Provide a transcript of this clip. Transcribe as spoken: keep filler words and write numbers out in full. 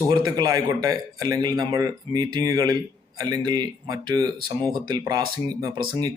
സുഹൃത്തുക്കളായിക്കോട്ടെ, അല്ലെങ്കിൽ നമ്മൾ മീറ്റിങ്ങുകളിൽ, അല്ലെങ്കിൽ മറ്റ് സമൂഹത്തിൽ പ്രാസംഗ പ്രസംഗി.